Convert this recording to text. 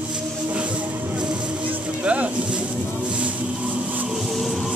The best.